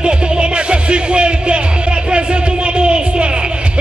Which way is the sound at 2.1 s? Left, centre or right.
Right.